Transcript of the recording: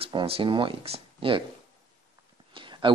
Exponentielle moins x، ياك؟